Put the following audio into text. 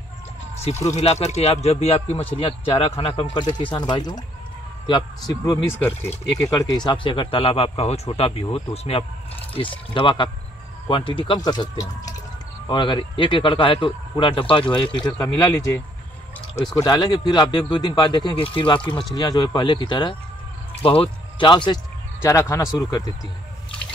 Cipro मिला करके आप जब भी आपकी मछलियाँ चारा खाना कम कर दे किसान भाइयों, तो आप सिप्रो मिक्स करके 1 एकड़ के हिसाब से अगर तालाब आपका हो, छोटा भी हो, तो उसमें आप इस दवा का क्वांटिटी कम कर सकते हैं। और अगर 1 एकड़ का है तो पूरा डब्बा जो है 1 लीटर का मिला लीजिए और इसको डालेंगे। फिर आप 1-2 दिन बाद देखेंगे फिर आपकी मछलियाँ जो है पहले की तरह बहुत चाव से चारा खाना शुरू कर देती हैं।